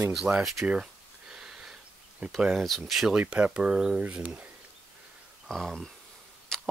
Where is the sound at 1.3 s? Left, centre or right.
Centre.